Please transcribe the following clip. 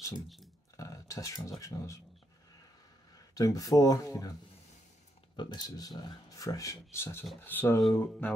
Some test transaction I was doing before, you know, but this is a fresh setup. So now